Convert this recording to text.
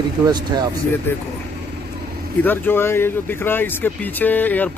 Request है आपसे। ये देखो इधर जो है, ये जो दिख रहा है इसके पीछे एयरपोर्ट।